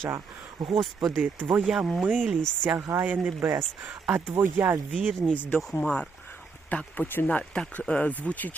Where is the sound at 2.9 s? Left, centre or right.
Right.